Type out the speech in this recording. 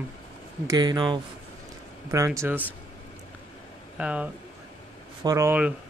Gain of branches for all.